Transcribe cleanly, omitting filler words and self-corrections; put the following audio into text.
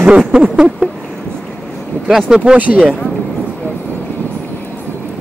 На Красной площади.